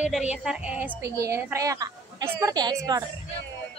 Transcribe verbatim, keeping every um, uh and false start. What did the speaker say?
Dari F R E S P G, F R E ya Kak? Ekspor ya, ekspor.